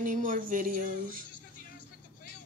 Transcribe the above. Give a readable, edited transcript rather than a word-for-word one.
Any more videos.